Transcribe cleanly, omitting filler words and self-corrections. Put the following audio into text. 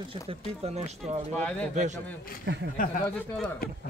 Će te pita nešto, ali Pa ajde, neka dođe Teodora.